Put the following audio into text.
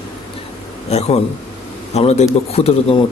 এখন আমরা দেখব ক্ষুদ্রতম।